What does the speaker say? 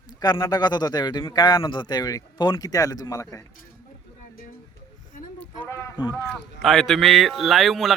कर्नाटकात होता त्यावेळी तुम्ही, काय आनंद होता त्यावेळी? फोन किती आले तुम्हाला काय? काय तुम्ही लाईव्ह मुला.